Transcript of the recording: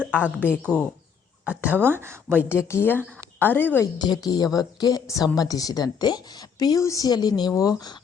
ಆಗಬೇಕು ಅಥವಾ ವೈದ್ಯಕೀಯ, ಅರೆ ವೈದ್ಯಕೀಯಕ್ಕೆ ಸಂಬಂಧಿಸಿದಂತೆ ಪಿಯುಸಿಯಲ್ಲಿ ನೀವು.